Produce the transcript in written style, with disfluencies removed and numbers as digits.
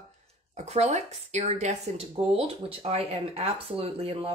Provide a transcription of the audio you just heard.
Acrylics Iridescent Gold, which I am absolutely in love.